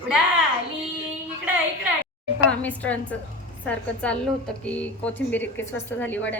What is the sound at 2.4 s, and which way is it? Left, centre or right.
A woman's voice, centre.